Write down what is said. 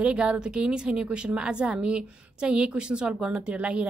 धेरै गाह्रो त केही नै छैन यो क्वेसनमा। आज हामी चाहिँ यही क्वेसन सल्भ गर्नतिर लागिरहेको।